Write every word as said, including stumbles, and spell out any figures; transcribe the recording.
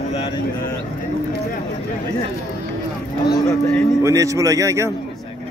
Bu nechi pul ekan akam?